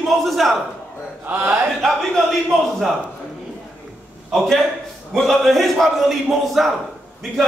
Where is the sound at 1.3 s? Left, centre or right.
Right.